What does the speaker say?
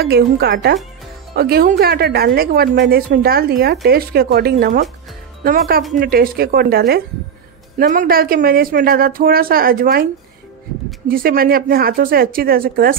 गेहूं का आटा। और गेहूं का आटा डालने के बाद मैंने इसमें डाल दिया टेस्ट के अकॉर्डिंग नमक। नमक आप अपने टेस्ट के अकॉर्डिंग डालें। नमक डाल के मैंने इसमें डाला थोड़ा सा अजवाइन, जिसे मैंने अपने हाथों से अच्छी तरह से क्रश।